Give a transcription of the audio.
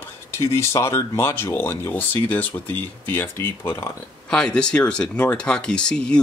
To the soldered module, and you will see this with the VFD put on it. Hi, this here is a Noritake CU